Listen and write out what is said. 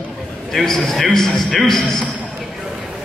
Deuces, deuces, deuces.